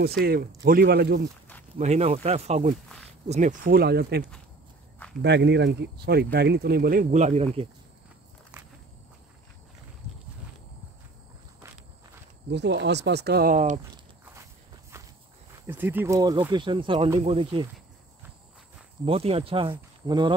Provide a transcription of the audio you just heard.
से होली वाला जो महीना होता है फागुन, उसमें फूल आ जाते हैं बैगनी रंग की, सॉरी बैगनी तो नहीं बोलेंगे, गुलाबी रंग के। दोस्तों आसपास का स्थिति को, लोकेशन, सराउंडिंग को देखिए, बहुत ही अच्छा है, मनोरम।